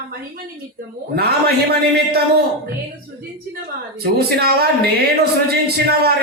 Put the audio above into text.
మహిమ నిమిత్తము. నా మహిమ నిమిత్తము. నేను సృజించిన వారి. చూసినావా? నేను సృజించిన వారి.